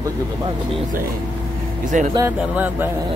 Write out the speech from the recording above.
Because the Bible being saying. He said, da, da, da, da.